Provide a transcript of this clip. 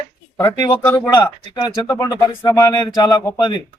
ప్రతి ఒక్కరు కూడా ఇక్కడ చింతపండు పరిశ్రమ అనేది చాలా గొప్పది.